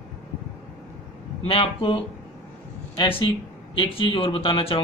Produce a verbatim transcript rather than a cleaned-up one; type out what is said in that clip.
मैं आपको ऐसी एक चीज़ और बताना चाहूँगा।